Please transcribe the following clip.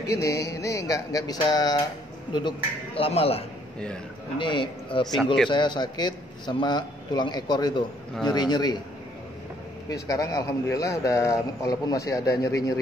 Gini, ini nggak bisa duduk lama lah. Ini pinggul saya sakit sama tulang ekor itu nyeri-nyeri. Tapi sekarang alhamdulillah udah, walaupun masih ada nyeri-nyeri.